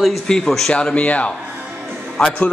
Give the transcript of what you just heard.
These people shouted me out. I put